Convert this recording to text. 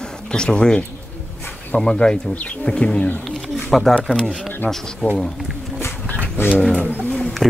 То, что вы помогаете вот такими подарками нашу школу.